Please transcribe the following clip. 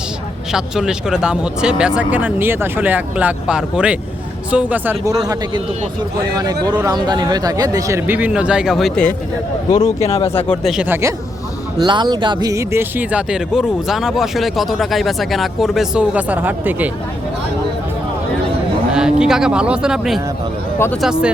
47 করে দাম হচ্ছে। বেচা কেনার নিয়ত আসলে 1 লাখ পার করে। চৌগাছার গরুর হাটে কিন্তু প্রচুর পরিমাণে গরুর আমদানি হয়ে থাকে। দেশের বিভিন্ন জায়গা হইতে গরু কেনা বেচা করতে এসে থাকে। লাল গাভী দেশি জাতের গরু, জানাবো আসলে কত টাকায় বেচা কেনা করবে চৌগাছার হাট থেকে। কি কাকা, ভালো আছেন আপনি? কত চাচ্ছেন?